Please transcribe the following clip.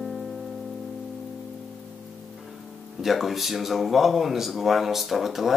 Дякую всім за увагу. Не забуваємо ставити лайк.